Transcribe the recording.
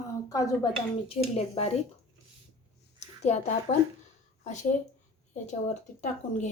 काजू बदाम मी चिरलेत बारीक, ते आता आपण असे याच्यावरती टाकून घ्यायचे.